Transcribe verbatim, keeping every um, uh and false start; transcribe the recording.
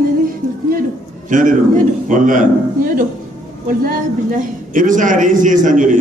Tiɲɛ don. Tiɲɛ de don, walayi. Tiɲɛ don, walahi bilahi. I bɛ se a yɛrɛ i si ye san joli?